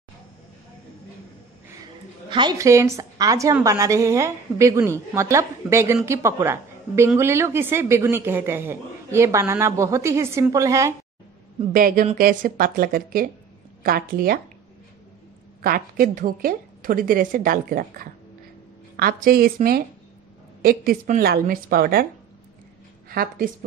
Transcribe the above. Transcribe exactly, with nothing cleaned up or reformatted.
Hi friends, आज हम बना रहे हैं बेगुनी, मतलब बैगन की पकौड़ा। बंगाली लोग इसे बेगुनी कहते हैं। ये बनाना बहुत ही सिंपल है। बैगन को ऐसे पतला करके काट लिया, काट के धो के थोड़ी देर ऐसे डाल के रखा। आप चाहिए इसमें एक टीस्पून लाल मिर्च powder, half teaspoon.